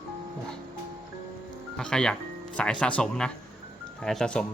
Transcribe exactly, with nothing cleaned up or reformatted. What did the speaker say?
ถ้าใครอยากสายสะสมนะ สายสะสม